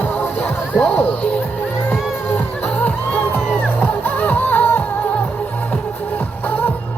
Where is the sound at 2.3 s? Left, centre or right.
Left.